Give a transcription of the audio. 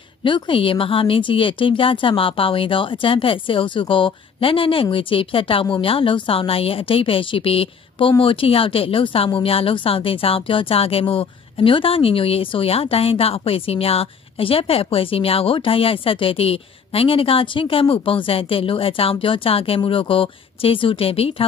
လူ့အခွင့်အရေးမဟာမင်းကြီးရဲ့တင်ပြချက်မှာပါဝင်သောအကြမ်းဖက်စစ်အုပ်စုကိုလက်နက်နဲ့ငွေကြေးဖြတ်တောက်မှုများလှုံ့ဆော်နိုင်ရန်အတိတ်ပဲရှိပြီးပိုမိုထိရောက်တဲ့လှုံ့ဆော်မှုများလှုံ့ဆော်သင့်ကြောင်းပြောကြားခဲ့မှုအမျိုးသားညီညွတ်ရေးအစိုးရတိုင်းရင်းသားအဖွဲ့အစည်းများအရပ်ဘက်အဖွဲ့အစည်းများကိုတိုက်ရိုက်ဆက်သွယ်သည့်နိုင်ငံတကာချဉ်းကပ်မှုပုံစံသစ်လိုအပ်ကြောင်းပြောကြားခဲ့မှုတို့ကိုကျေးဇူးတင်ပြီးထောက်